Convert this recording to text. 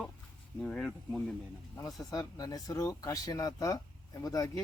ನೀವು ಹೇಳ್ಬೇಕು ಮುಂದಿಂದ ಏನು. ನಮಸ್ತೆ ಸರ್, ನನ್ನ ಹೆಸರು ಕಾಶಿನಾಥ ಎಂಬುದಾಗಿ.